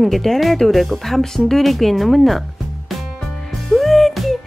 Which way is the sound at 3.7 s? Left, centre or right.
Centre.